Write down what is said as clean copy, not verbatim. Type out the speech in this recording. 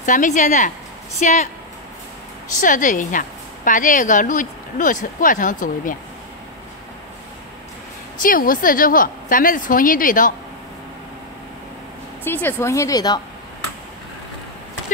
咱们现在先设置一下，把这个路程过程走一遍。G54之后，咱们重新对刀，机器重新对刀。